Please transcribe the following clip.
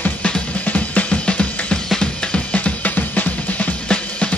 (no speech)